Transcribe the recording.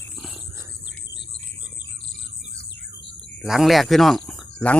หลังแรกพี่น้องหลัง